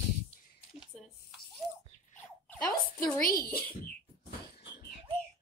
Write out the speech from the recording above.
What's this? That was 3.